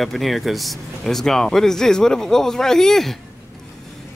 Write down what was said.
Up in here because it's gone. What is this? What was right here?